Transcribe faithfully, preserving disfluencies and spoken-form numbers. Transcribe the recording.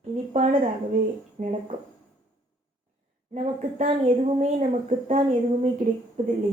இனிப்பானதாகவே நடக்கும். நமக்குத்தான் எதுவுமே நமக்குத்தான் எதுவுமே கிடைப்பதில்லை.